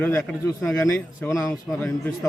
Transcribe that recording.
ఈరోజు ఎక్కడ చూసినా కానీ శివనామస్మరణ వినిపిస్తూ.